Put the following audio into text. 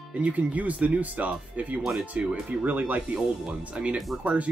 And you can use the new stuff if you wanted to, if you really like the old ones. I mean, it requires you